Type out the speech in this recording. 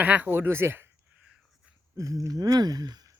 ฮะโอ้ดูสิ อื้อหือ